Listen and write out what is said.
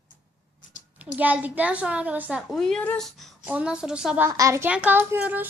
Geldikten sonra arkadaşlar uyuyoruz. Ondan sonra sabah erken kalkıyoruz.